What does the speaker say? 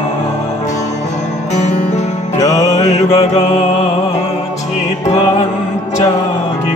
별과 같이 반짝이고.